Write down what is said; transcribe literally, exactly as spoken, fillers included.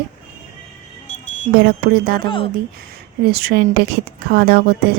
ব্যারাকপুরের দাদা বৌদি রেস্টুরেন্টে খেতে খাওয়া দাওয়া করতে।